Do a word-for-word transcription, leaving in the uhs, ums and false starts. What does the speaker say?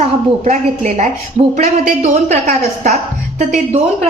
हा भोपळा घेतलेला आहे. भोपळ्यामध्ये दोन प्रकार असतात, तर ते दोन.